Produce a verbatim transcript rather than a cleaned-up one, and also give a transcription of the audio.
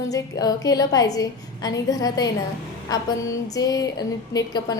म्हणजे केलं पाहिजे. आणि घरात आहे ना आपण जे नीटनेटकंपणा.